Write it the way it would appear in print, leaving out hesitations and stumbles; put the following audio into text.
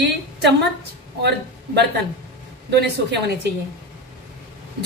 चम्मच और बर्तन दोनों सूखे होने चाहिए।